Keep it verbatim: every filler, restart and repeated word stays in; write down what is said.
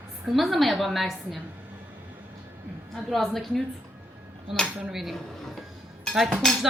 Sıkılmaz ama yaban mersini. Ha, dur ağzındakini yut. Ondan sonra vereyim. Belki komşudan.